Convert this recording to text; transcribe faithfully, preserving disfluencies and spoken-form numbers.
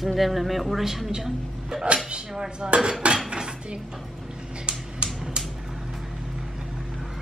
Demlemeye uğraşamayacağım. Biraz bir şey var zaten. İsteyeyim.